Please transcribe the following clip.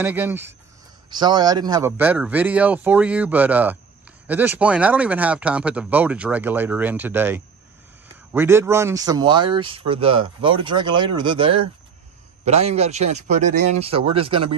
Shenanigans. Sorry I didn't have a better video for you, but at this point, I don't even have time to put the voltage regulator in today. We did run some wires for the voltage regulator. They're there, but I ain't even got a chance to put it in, so we're just going to be